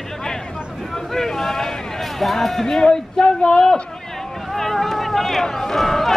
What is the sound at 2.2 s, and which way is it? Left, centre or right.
Speech, centre.